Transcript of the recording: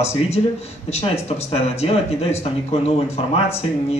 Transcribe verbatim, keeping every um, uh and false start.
Вас видели, начинаете это постоянно делать, не даете там никакой новой информации, ни.